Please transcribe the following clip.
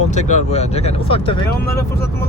Tekrar boyanacak. Yani ufak tefek. Ya onlara fırsatım.